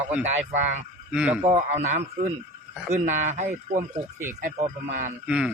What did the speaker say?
กระจายฟาง แล้วก็เอาน้ำขึ้นนาให้ท่วมขลุกขลิกให้พอประมาณ